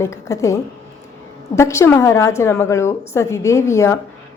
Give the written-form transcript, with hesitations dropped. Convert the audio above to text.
ಕಥೆ. ದಕ್ಷ ಮಹಾರಾಜನ ಮಗಳು ಸತೀದೇವಿಯ.